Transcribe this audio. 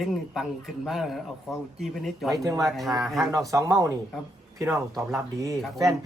ลงปังขึ้นมาเอาของจี้ไปในจอ หมายถึงว่าถ้าหากน้องสองเมานี่ ครับ พี่น้องตอบรับดี ครับผม แฟน